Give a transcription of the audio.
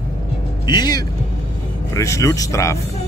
І пришлють штрафи.